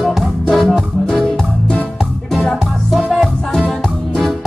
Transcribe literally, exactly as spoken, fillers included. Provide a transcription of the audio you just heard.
Momento no puedo olvidar. Y me la paso pensando en ti.